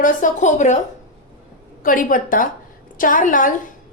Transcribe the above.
थोडंसं खोबरं, कढीपत्ता, 4 लाल.